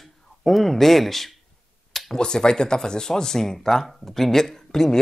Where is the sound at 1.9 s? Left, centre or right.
Centre.